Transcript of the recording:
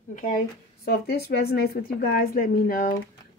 Okay, so if this resonates with you guys, let me know.